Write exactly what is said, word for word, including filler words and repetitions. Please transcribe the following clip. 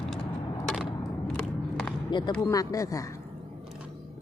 เดี๋ยวตะผู้มักเด้อค่ะ